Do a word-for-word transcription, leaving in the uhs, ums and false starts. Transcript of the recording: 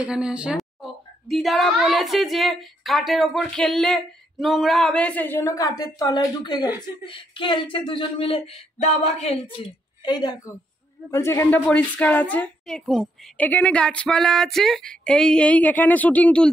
এখানে এসে দিদারা বলেছে যে খাটের ওপর খেললে নোংরা হবে, সেই জন্য খাটের তলায় ঢুকে গেছে। খেলছে দুজন মিলে, দাবা খেলছে। এই দেখো, বলছে এখানটা পরিষ্কার আছে। দেখুন এখানে গাছপালা আছে, এই এই এখানে শুটিং তুল।